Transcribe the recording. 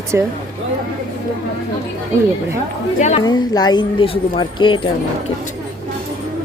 ওরে বাবারে। এখানে লাইন দিয়ে শুধু মার্কেট আর মার্কেট।